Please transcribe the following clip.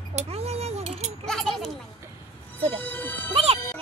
Ай-яй-яй-яй. Благодарю за внимание. Супер.